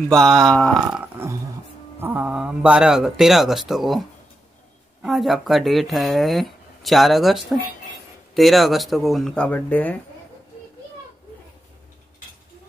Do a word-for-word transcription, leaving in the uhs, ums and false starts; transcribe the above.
बा बारह तेरह अगस्त को। आज आपका डेट है चार अगस्त, तेरह अगस्त को उनका बर्थडे है।